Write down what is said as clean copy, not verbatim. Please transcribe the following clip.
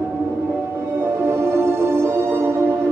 (no speech)